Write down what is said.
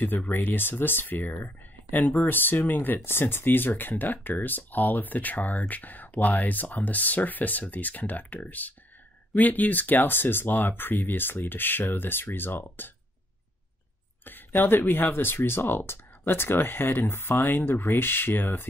To the radius of the sphere, and we're assuming that since these are conductors, all of the charge lies on the surface of these conductors. We had used Gauss's law previously to show this result. Now that we have this result, let's go ahead and find the ratio of